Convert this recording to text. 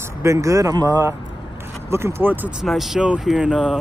Been good. I'm looking forward to tonight's show here in